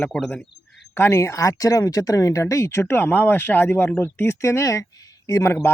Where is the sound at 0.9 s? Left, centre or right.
Left.